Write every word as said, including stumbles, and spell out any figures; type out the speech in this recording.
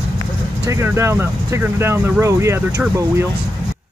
Taking her down the taking her down the road. Yeah, they're turbo wheels.